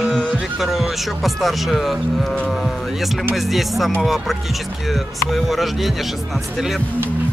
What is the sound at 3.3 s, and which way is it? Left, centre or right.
Speech, centre.